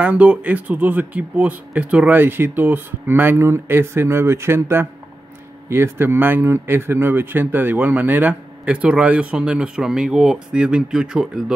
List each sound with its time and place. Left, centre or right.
0.0 s speech: centre